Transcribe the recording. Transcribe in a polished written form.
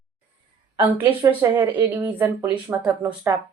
અંકલેશ્વર શહેર એ division police મથકનો staff.